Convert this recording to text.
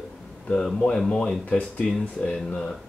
The more and more intestines and